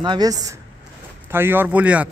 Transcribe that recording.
Навес tayyor bo'lyapti.